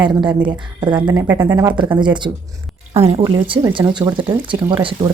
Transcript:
നേരം ഉണ്ടായിരുന്നില്ല. അത് കാരണം തന്നെ പെട്ടെന്ന് തന്നെ വറുത്തെടുക്കാമെന്ന് വിചാരിച്ചു. അങ്ങനെ ഉരുളി വെച്ച് വെളിച്ചെണ്ണ വെച്ച് കൊടുത്തിട്ട് ചിക്കൻ കുറേശ്ശെ ഇട്ട്.